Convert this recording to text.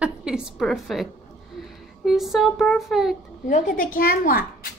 He's perfect. He's so perfect. Look at the camera.